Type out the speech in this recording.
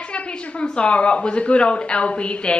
Next thing I picked up from Zara was a good old LBD.